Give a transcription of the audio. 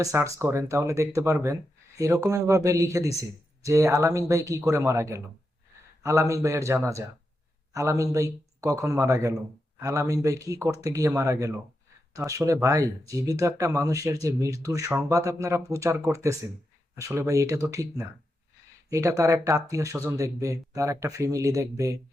Search করেন তাহলে দেখতে পারবেন এরকমভাবে লিখে দিছে যে আলামিন ভাই কি করে মারা গেল, আলামিন ভাইয়ের জানাজা, আলামিন ভাই কখন মারা গেল, আলামিন ভাই কি করতে গিয়ে মারা গেল। তো আসলে ভাই, জীবিত একটা মানুষের যে মৃত্যুর সংবাদ আপনারা প্রচার করতেছেন, আসলে ভাই এটা তো ঠিক না। এটা তার একটা আত্মীয় স্বজন দেখবে, তার একটা ফ্যামিলি দেখবে।